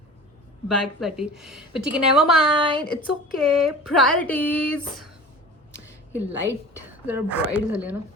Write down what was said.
बॅगसाठी. पण ठीक आहे, never mind, it's okay, priorities. He light जरा ब्राईट झाली ना.